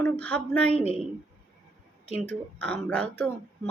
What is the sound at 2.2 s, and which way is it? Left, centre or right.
A woman's voice, centre.